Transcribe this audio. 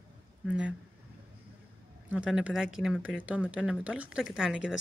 Ναι. Όταν ένα παιδάκι είναι με πυρετό, με το ένα με το άλλο, τα κοιτάνε και.